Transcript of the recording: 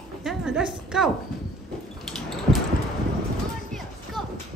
Yeah, let's go. Go.